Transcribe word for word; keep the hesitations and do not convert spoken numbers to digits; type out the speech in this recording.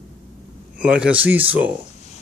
Like a seesaw.